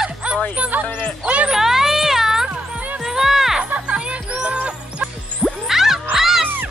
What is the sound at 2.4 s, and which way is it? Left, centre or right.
Music, right.